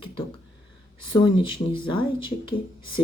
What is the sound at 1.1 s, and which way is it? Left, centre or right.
Speech, centre.